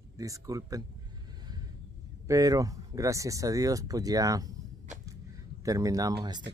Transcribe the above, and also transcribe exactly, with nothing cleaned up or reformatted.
Disculpen. Pero gracias a Dios, pues ya terminamos este.